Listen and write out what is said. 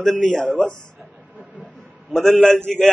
મદન નહીં આવે બસ. મદનલાલજી ગયા.